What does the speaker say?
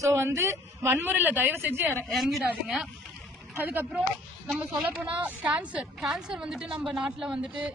So வந்து வன்முறையில தயவு செஞ்சு இறங்கிடாதீங்க. அதுக்கப்புறம் நம்ம சொல்ல போனா கேன்சர் வந்துட்டு நம்ம நாட்டுல வந்துட்டு.